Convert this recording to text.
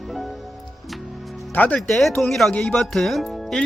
닫을 때 동일하게 이 버튼 1,